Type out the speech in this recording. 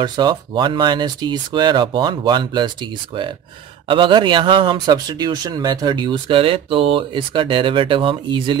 Of 1 minus t square upon 1 plus t square. अब अगर यहाँ हम substitution method use करें तो इसका डेरिवेटिव हम इजीली